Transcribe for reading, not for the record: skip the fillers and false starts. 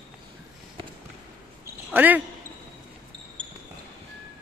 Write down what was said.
Allez.